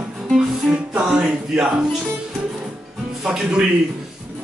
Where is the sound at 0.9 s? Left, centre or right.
Right.